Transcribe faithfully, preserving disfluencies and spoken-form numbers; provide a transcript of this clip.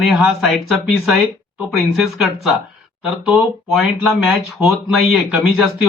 आणि हा साईडचा पीस आहे तो प्रिन्सेस कटचा, तर तो पॉइंटला मॅच होत नाहीये, कमी जास्ती.